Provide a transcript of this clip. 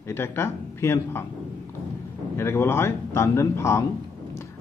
এটা একটা ফিয়ান ফাং, এটাকে বলা হয় তান্ডন ফাং।